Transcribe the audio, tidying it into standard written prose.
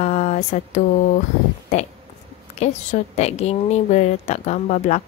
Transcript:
satu tag. Okay, so tagging ni boleh letak gambar belakang.